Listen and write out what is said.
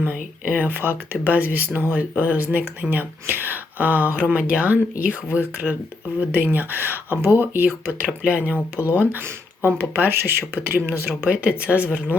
Факти безвісного зникнення громадян, їх викрадення або їх потрапляння у полон, вам, по-перше, що потрібно зробити, це звернутися.